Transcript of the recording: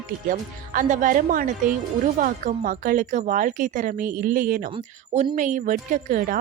அந்த வருமானத்தை உருவாக்கும் மக்களுக்கு வாழ்க்கை தரமே இல்லை எனும் உண்மை வெட்கக்கேடானது.